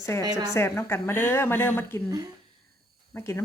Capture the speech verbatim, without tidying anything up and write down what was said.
แซ่บแซ่บๆน้ำกันมาเด้อมาเด้อมากิน มากินน้ำ.